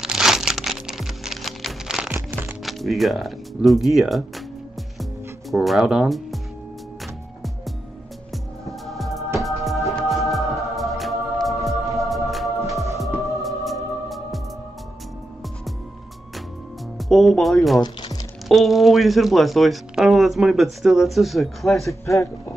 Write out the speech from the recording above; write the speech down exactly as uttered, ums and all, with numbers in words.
We got Lugia, Groudon, oh my god. Oh, we just hit a Blastoise. I don't know that's money, but still, that's just a classic pack.